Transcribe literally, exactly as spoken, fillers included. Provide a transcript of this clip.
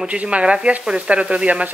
Muchísimas gracias por estar otro día más.